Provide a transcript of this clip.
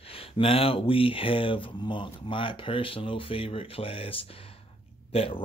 Now we have Monk, my personal favorite class that